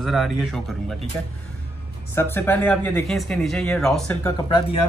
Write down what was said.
नजर आ रही है, शो करूंगा, ठीक है। सबसे पहले आप ये देखें, इसके नीचे ये रॉ सिल्क का कपड़ा दिया।